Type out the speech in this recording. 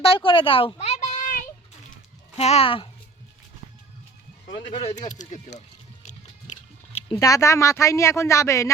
By করে দাও। Bye bye. হ্যাঁ, দাদা মাথায় নিয়ে এখন যাবে।